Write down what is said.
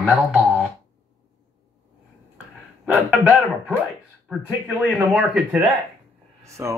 Metal ball. Not that bad of a price, particularly in the market today. So.